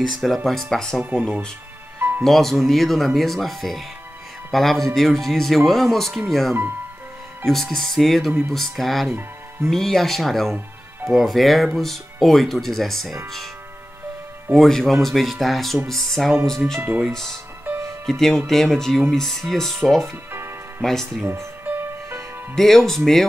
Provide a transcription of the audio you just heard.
Pela participação conosco. Nós unidos na mesma fé. A palavra de Deus diz: eu amo os que me amam, e os que cedo me buscarem, me acharão. Provérbios 8:17. Hoje vamos meditar sobre Salmos 22, que tem o tema de o Messias sofre, mas triunfa. Deus meu,